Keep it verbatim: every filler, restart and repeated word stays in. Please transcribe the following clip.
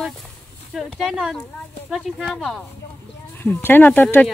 Trái nó nó chính thang vào. Trái nó tôi.